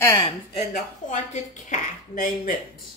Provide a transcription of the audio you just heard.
M's and the haunted cat named Mittens.